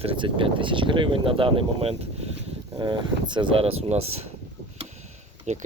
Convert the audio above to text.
35 тисяч гривень на даний момент. Це зараз у нас.